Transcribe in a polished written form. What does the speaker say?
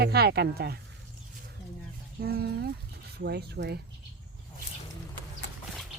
คล้ายๆกันจ้ะ สวยสวย